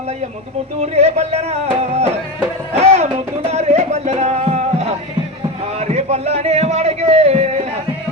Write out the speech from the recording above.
మల్లయ్య ముద్దు ముద్దు రే పల్లనా, ముద్దుల రే పల్లనా, రే పల్లనే వాడకే.